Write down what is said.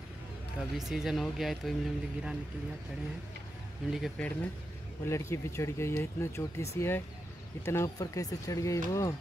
तो अभी सीज़न हो गया है तो इमली उमली गिराने के लिए खड़े हैं इमली के पेड़ में। वो लड़की भी चढ़ गई है, इतना छोटी सी है, इतना ऊपर कैसे चढ़ गई वो।